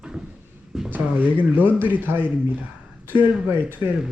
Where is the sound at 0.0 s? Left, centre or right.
Centre.